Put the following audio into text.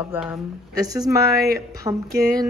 Love them. This is my pumpkin.